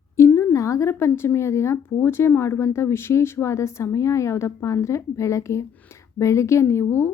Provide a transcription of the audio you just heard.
ಇನ್ನು ನಾಗರ ಪಂಚಮಿಯ ದಿನ ಪೂಜೆ ಮಾಡುವಂಥ ವಿಶೇಷವಾದ ಸಮಯ ಯಾವುದಪ್ಪ ಅಂದರೆ ಬೆಳಗ್ಗೆ. ಬೆಳಗ್ಗೆ ನೀವು.